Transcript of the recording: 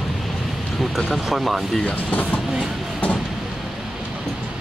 會特登開慢啲㗎。